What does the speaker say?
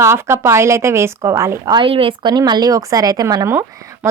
Half cup oil అయితే వేసుకోవాలి. Oil వేసుకొని మళ్ళీ ఒకసారి అయితే మనము